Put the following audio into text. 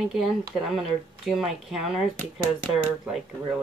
Again, then I'm going to do my counters because they're like really